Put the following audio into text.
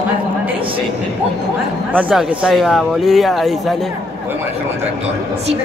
Falta que salga Bolivia, ahí sale. Podemos manejar un tractor. Sí.